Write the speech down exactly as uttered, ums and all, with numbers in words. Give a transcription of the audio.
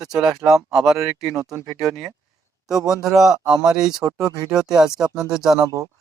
চলে আসলাম আবার একটি নতুন ভিডিও নিয়ে। তো বন্ধুরা, আমার এই ছোট্ট ভিডিওতে আজকে আপনাদের জানাবো।